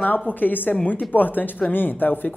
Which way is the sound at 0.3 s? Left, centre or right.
Left.